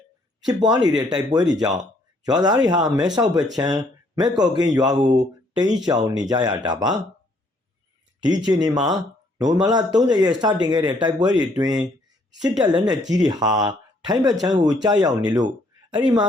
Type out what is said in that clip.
ဖြစ်ပွားနေတဲ့တိုက်ပွဲတွေကြောင့်ရွာသားတွေဟာမဲဆောက်ဘက်ခြမ်းမဲ့ကော်ကင်းရွာကိုတိမ်းရှောင်နေကြရတာပါ။ဒီအခြေအနေမှာနိုဝင်ဘာလ30ရက်စတင်ခဲ့တဲ့တိုက်ပွဲတွေအတွင်းစစ်တပ်လက်နက်ကြီးတွေဟာထိုင်းဘက်ခြမ်းကိုကျရောက်နေလို့အဲ့ဒီမှာ